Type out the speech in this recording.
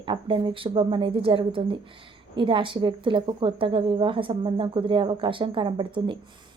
అప్పుడే మీకు శుభం అనేది జరుగుతుంది. ఈ రాశి వ్యక్తులకు కొత్తగా వివాహ సంబంధం కుదిరే అవకాశం కనబడుతుంది.